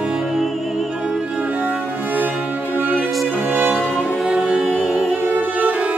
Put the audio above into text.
(no speech)